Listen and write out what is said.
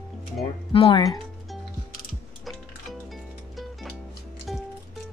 More? More.